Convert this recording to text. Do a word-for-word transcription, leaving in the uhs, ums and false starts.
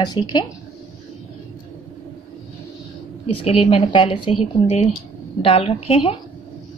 सीखें। इसके लिए मैंने पहले से ही कुंदे डाल रखे हैं।